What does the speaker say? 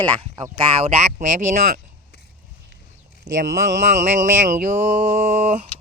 ล่ะ เอากาวดักแหมพี่น้อง เหลี่ยมม่องม่องแม่งแม่งอยู่